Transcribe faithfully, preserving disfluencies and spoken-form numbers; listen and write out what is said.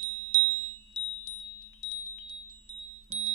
(no speech)